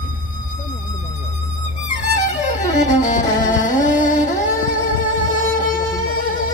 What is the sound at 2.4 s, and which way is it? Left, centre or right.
Music, left.